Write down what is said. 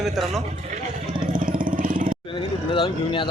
मित्रांनो, तिथनं जाऊन घेऊन या.